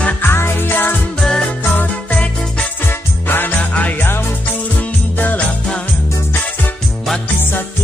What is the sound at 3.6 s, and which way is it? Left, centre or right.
Music, left.